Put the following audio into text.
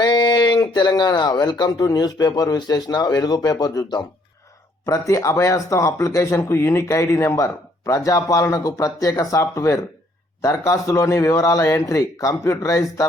Telangana, welcome to news paper విశ్లేషణ. వెలుగు paper చూద్దాం. ప్రతి అభయహస్తం అప్లికేషన్కు unique ID number, ప్రజాపాలనకు ప్రత్యేక సాఫ్ట్వేర్, దరఖాస్తులోని వివరాల ఎంట్రీ, కంప్యూటరైజ్.